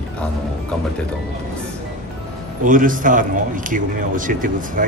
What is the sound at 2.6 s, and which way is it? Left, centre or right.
A man's voice, right.